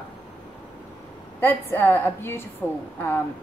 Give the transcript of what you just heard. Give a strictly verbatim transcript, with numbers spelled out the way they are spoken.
That's a, a beautiful um,